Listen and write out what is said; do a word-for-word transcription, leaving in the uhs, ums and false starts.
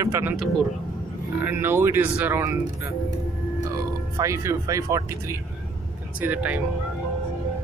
Left Anantapur and now it is around uh, five five forty-three. You can see the time.